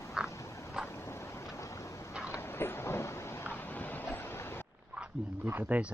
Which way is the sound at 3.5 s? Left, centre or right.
Left.